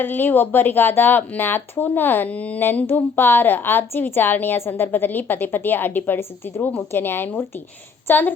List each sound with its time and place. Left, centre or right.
0.0 s a woman's voice: left